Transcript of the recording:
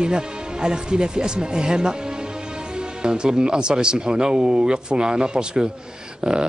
على اختلاف أسمائهم. نطلب من الأنصار يسمحونا ويقفوا معنا parce que.